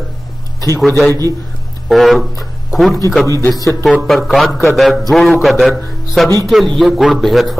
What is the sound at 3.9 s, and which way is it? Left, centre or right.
A man's voice, centre.